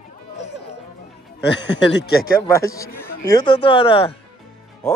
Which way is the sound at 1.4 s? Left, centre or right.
Left.